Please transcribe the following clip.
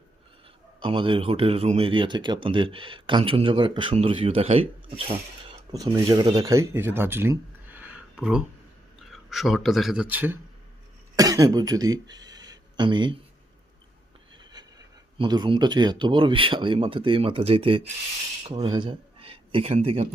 আমাদের hotel room area থেকে আপনাদের কাঞ্চনজঙ্ঘার একটা সুন্দর ভিউ দেখাই। আচ্ছা, প্রথমে এই জায়গাটা দেখাই। এই যে দার্জিলিং পুরো শহরটা দেখা যাচ্ছে। এবার যদি আমি আমাদের রুমটা যে এত বড় বিশাল, এই মাথাতে এই মাথা যেতে কভার হয়ে যায়। এখান থেকে।